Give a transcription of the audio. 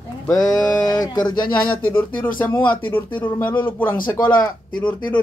Bekerjanya hanya tidur-tidur semua, tidur-tidur melulu, pulang sekolah tidur-tidur.